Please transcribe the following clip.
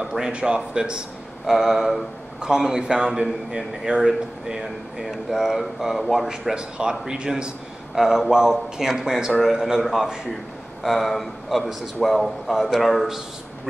Branch off that's commonly found in arid and water stress hot regions, while CAM plants are another offshoot of this as well, that are